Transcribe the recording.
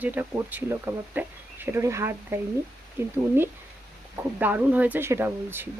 যেটা করছিল কাবাবটা সেটা উনি হাত দেয়নি, কিন্তু উনি খুব দারুণ হয়েছে সেটা বলছিল।